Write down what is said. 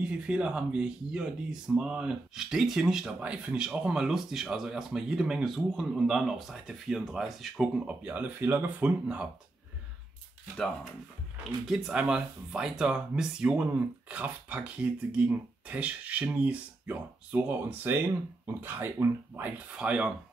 Wie viele Fehler haben wir hier diesmal? Steht hier nicht dabei, finde ich auch immer lustig. Also erstmal jede Menge suchen und dann auf Seite 34 gucken, ob ihr alle Fehler gefunden habt. Dann geht's einmal weiter. Missionen, Kraftpakete gegen Tech-Genies, ja, Sora und Zane und Kai und Wildfire.